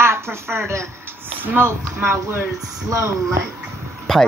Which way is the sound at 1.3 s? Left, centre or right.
Right.